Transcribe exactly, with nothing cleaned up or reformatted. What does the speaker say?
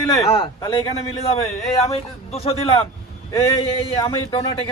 দিলে হ্যাঁ। তাহলে এখানে মিলে যাবে। এই আমি দুশো দিলাম, এই এই আমি ডোনাট।